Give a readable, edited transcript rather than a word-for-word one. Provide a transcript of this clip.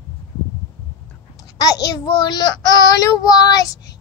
I even on a watch.